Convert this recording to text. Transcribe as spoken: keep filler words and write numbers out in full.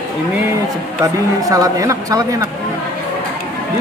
Ini tadi saladnya enak, saladnya enak.